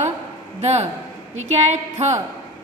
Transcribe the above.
The. ये क्या है? थ।